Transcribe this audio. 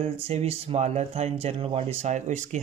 से भी स्मॉलर था in general body size, और इसकी।